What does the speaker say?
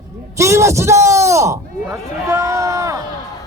뒤집읍시다! 맞습니다.